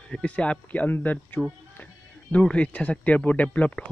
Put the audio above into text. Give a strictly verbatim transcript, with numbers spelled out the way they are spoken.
इससे आपके अंदर जो दृढ़ इच्छा शक्ति है वो डेवलप्ड हो।